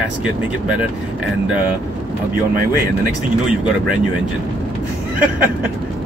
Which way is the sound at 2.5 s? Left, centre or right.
Right.